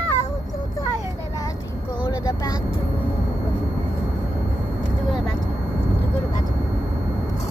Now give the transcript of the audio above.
I'm so tired and I have to go to the bathroom. To go to the bathroom. To go to the bathroom.